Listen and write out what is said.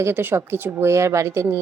থেকে তো সব কিছু বয়ে আর বাড়িতে নিয়ে।